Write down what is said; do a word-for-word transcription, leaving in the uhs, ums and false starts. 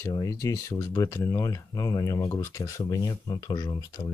И здесь U S B три ноль, но на нем нагрузки особо нет, но тоже он вставляется.